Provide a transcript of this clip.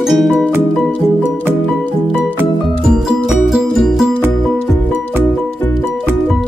(no speech)